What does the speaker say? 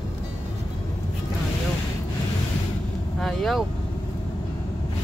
Ayaw. Ayaw.